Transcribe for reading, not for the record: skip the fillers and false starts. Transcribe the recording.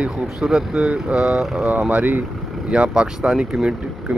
खूबसूरत हमारी यहाँ पाकिस्तानी कम्युनिटी।